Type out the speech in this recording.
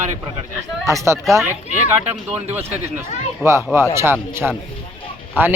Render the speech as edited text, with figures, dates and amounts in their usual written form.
अनेक प्रकारचे असतात. असतात का? एक आटम 2 दिवस कधीच नसतो. वा वा, छान छान. आणि.